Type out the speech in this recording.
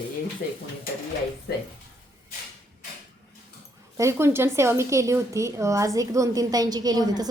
यायचंय, कोणीतरी यायचंय. तरी कुंचन सेवा मी केली होती. आज एक दोन तीन ताईंची केली होती. तसं.